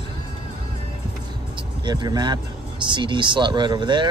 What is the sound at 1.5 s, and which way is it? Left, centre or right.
Speech, centre.